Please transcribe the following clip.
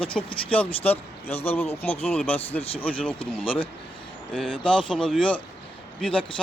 Çok küçük yazmışlar. Yazıları okumak zor oluyor. Ben sizler için önceden okudum bunları. Daha sonra diyor bir dakika.